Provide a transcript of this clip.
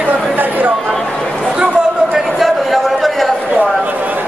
Continuità di Roma, un gruppo auto-organizzato di lavoratori della scuola.